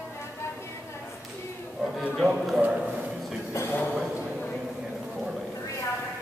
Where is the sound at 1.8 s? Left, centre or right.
Centre.